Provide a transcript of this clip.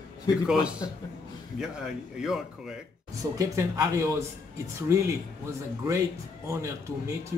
Because yeah, you are correct. So Captain Ari Oz, it really was a great honor to meet you.